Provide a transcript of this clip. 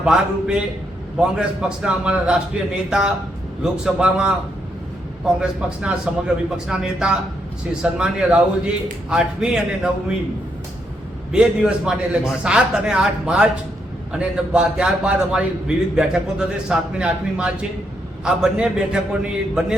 ભાગરૂપે કોંગ્રેસ પક્ષના અમારા રાષ્ટ્રીય નેતા, લોકસભામાં કોંગ્રેસ પક્ષના સમગ્ર વિપક્ષના નેતા શ્રી સન્માન્ય રાહુલજી 8મી અને 9મી 2 દિવસ માટે, એટલે 7 અને 8 માર્ચ અને ત્યારબાદ અમારી વિવિધ બેઠકો થશે 7મી અને 8મી માર્ચે. આ બંને બેઠકોની બંને.